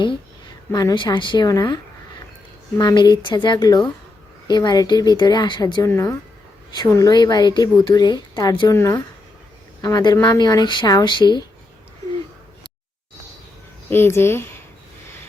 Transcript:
মানুষ আসেও না। মামির ইচ্ছা জাগলো এ বাড়িটির ভিতরে আসার জন্য। শুনলো এই বাড়িটি ভুতুড়ে, তার জন্য। আমাদের মামি অনেক সাহসী। এই যে।